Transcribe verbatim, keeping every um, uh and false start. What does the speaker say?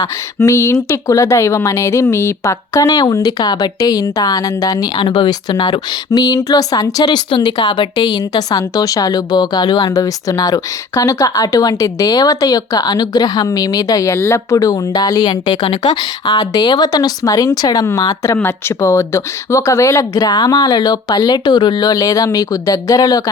మీ ఇంటి కులదైవం అనేది మీ పక్కనే ఉంది కాబట్టే ఇంత ఆనందాన్ని అనుభవిస్తున్నారు. మీ ఇంట్లో సంచరిస్తుంది కాబట్టే ఇంత సంతోషాలు భోగాలు అనుభవిస్తున్నారు. కనుక అటువంటి దేవత యొక్క అనుగ్రహం మీ మీద ఎల్లప్పుడూ ఉండాలి అంటే కనుక ఆ దేవతను స్మరించడం మాత్రం మర్చిపోవద్దు. ఒకవేళ గ్రామాలలో, పల్లెటూరుల్లో లేదా మీకు దగ్గరలో.